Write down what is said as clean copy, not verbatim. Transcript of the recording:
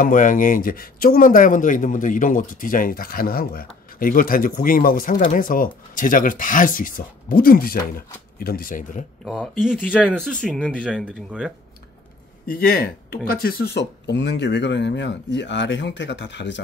모양의 이제 조그만 다이아몬드가 있는 분들 이런 것도 디자인이 다 가능한 거야. 이걸 다 이제 고객님하고 상담해서 제작을 다 할 수 있어. 모든 디자인을, 이런 디자인들을. 아, 이 디자인을 쓸 수 있는 디자인들인 거예요? 이게 똑같이 쓸 수 없는 게 왜 그러냐면 이 알의 형태가 다 다르잖아.